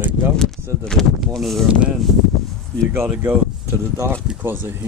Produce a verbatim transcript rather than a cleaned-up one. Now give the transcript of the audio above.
The government said that one of their men, you got to go to the dock because he.